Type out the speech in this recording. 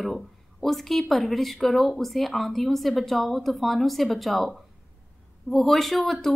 करो, उसकी परवरिश करो, उसे आंधियों से बचाओ, तूफ़ानों से बचाओ। वुहूशु।